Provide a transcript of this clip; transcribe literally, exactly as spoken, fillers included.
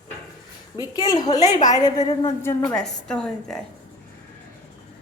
বিকেল হলেই বাইরে বেরোনোর জন্য ব্যস্ত হয়ে যায়।